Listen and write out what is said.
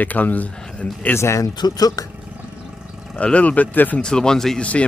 Here comes an Issan tuk-tuk. A little bit different to the ones that you see